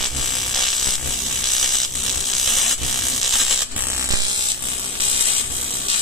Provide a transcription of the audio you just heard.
(no speech)